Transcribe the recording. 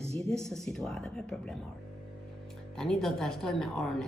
Zgjidhjes së situatave problemore. Tani do të vazhdoj me orën e.